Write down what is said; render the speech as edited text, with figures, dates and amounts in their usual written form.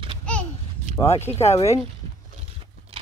Right, keep going.